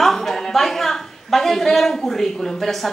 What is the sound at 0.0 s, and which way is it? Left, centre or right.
A woman's voice, centre.